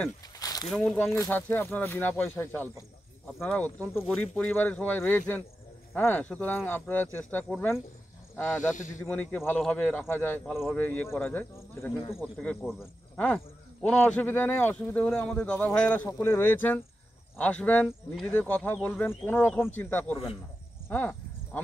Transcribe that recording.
তৃণমূল কংগ্রেস আছে, আপনারা বিনা পয়সায় চাল পান। আপনারা অত্যন্ত গরিব পরিবারে সবাই রয়েছেন, হ্যাঁ, সুতরাং আপনারা চেষ্টা করবেন যাতে দিদিমণিকে ভালোভাবে রাখা যায়, ভালোভাবে ইয়ে করা যায়, সেটা কিন্তু প্রত্যেকে করবেন। হ্যাঁ, কোনো অসুবিধা নেই। অসুবিধা হলে আমাদের দাদা ভাইয়েরা সকলে রয়েছেন, আসবেন, নিজেদের কথা বলবেন, কোনো রকম চিন্তা করবেন না। হ্যাঁ।